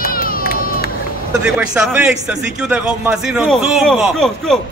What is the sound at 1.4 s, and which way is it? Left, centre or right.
A man's voice, centre.